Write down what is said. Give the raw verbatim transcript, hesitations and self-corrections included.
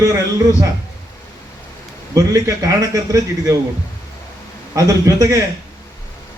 ಎಲ್ಲರೂ ಸಹ ಬರ್ಲಿಕ್ಕೆ ಕಾರಣಕರ್ತರೇ ಜಿ ಟಿ ದೇವೇಗೌಡರು. ಅದ್ರ ಜೊತೆಗೆ.